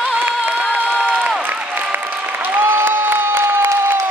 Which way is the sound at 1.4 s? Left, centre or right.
Right.